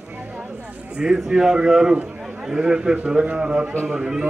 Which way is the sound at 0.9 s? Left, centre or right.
Centre.